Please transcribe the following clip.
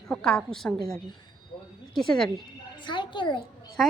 ও কাকুর সঙ্গে যাবি। কিসে যাবি? সাইকেলে।